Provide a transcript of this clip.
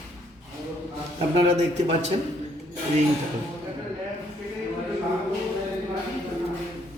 আপনারা দেখতে পাচ্ছেন রিংটা।